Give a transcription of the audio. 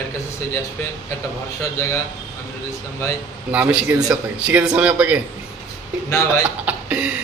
কাছে চলে আসবেন, একটা ভরসার জায়গা আমিরুল ইসলাম ভাই। না, আমি শিখে দিচ্ছি আপনাকে, শিখে দিচ্ছি আমি আপনাকে। না ভাই।